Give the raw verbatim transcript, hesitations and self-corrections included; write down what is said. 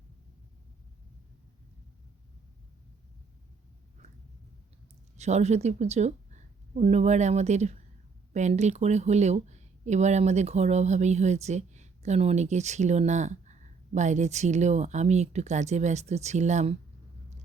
সরস্বতী পুজো অন্যবার আমাদের প্যান্ডেল করে হলেও এবার আমাদের ঘরোয়াভাবেই হয়েছে, কারণ অনেকে ছিল না, বাইরে ছিল, আমি একটু কাজে ব্যস্ত ছিলাম।